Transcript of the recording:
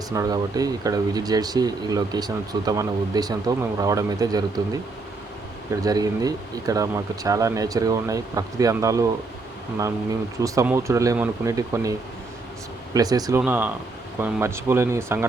చేస్తున్నాడు కాబట్టి ఇక్కడ విజిట్ చేసి ఈ లొకేషన్ చూద్దామన్న ఉద్దేశంతో మేము రావడం అయితే జరుగుతుంది. ఇక్కడ జరిగింది. ఇక్కడ మాకు చాలా నేచర్గా ఉన్నాయి. ప్రకృతి అందాలు మేము చూస్తామో చూడలేము అనుకునేటి కొన్ని ప్లేసెస్లోన కొన్ని మర్చిపోలేని సంఘటనలు.